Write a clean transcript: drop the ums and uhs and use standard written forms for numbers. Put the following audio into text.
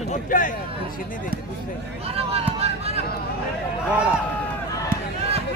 खुर्शी नाही द्यायची दुसरे.